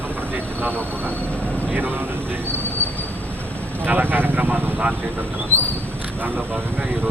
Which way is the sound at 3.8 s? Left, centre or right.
Right.